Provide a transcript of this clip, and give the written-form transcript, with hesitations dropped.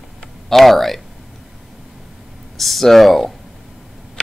Alright. So,